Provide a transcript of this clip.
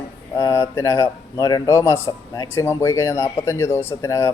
ത്തിനകം, ഒന്നോ രണ്ടോ മാസം മാക്സിമം പോയി കഴിഞ്ഞാൽ 45 ദിവസത്തിനകം.